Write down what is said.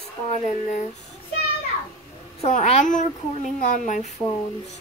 Spawn in this. So I'm recording on my phone.